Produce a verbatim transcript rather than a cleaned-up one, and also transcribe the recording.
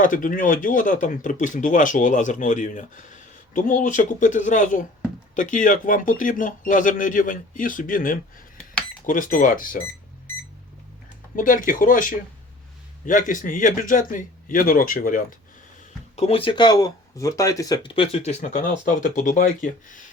До нього діода, там, припустимо, до вашого лазерного рівня. Тому лучше купити зразу такий, як вам потрібно, лазерний рівень, і собі ним користуватися. Модельки хороші, якісні, є бюджетний, є дорогший варіант. Кому цікаво, звертайтеся, підписуйтесь на канал, ставте подобайки.